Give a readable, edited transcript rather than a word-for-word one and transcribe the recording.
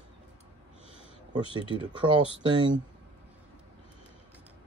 Of course, they do the cross thing.